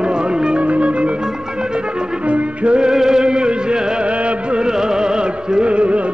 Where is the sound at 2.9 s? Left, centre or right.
Right.